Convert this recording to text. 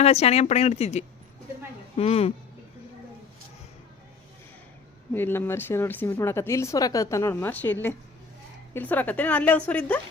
ಶಾಣಿಗೆ ಪಡಂಗೆ ಇಡ್ತಿದ್ವಿ. ಇಲ್ಲಿ ನಮ್ಮ ಮರ್ಷಿ ನೋಡಿ, ಸಿಮೆಂಟ್ ಮಾಡಕತ್ತ. ಇಲ್ಲಿ ಸೋರಾಕತ್ತ ನೋಡಿ ಮರ್ಷಿ. ಇಲ್ಲಿ ಸೋರಾಕತ್ತೆ, ಅಲ್ಲೇ ಸೋರಿದ್ದ.